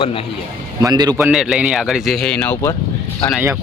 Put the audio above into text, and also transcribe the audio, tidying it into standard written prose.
મંદિર ઉપર ને એટલે એની આગળ જે છે એના ઉપર. અને અહીંયા.